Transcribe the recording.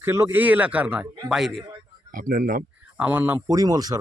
লোক, এই এলাকার নয়, বাইরে। আপনার নাম? আমার নাম পরিমল সরকার।